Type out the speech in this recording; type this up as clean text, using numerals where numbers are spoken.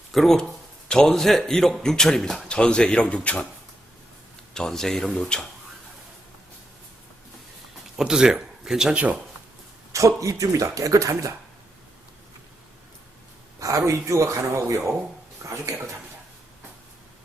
그리고 전세 1억 6천입니다. 전세 1억 6천. 전세 1억 6천. 어떠세요? 괜찮죠? 첫 입주입니다. 깨끗합니다. 바로 입주가 가능하고요. 아주 깨끗합니다.